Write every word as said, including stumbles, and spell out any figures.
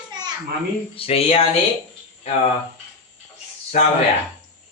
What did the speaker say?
मामी. श्रेया आणि अं, श्राव्या.